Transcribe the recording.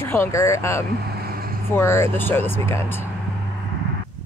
Stronger for the show this weekend.